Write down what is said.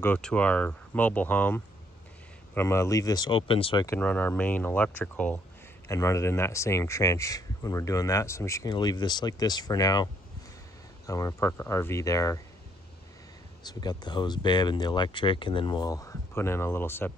Go to our mobile home, but I'm gonna leave this open so I can run our main electrical and run it in that same trench when we're doing that. So I'm just gonna leave this like this for now. I'm gonna park our RV there. So we got the hose bib and the electric, and then we'll put in a little septic.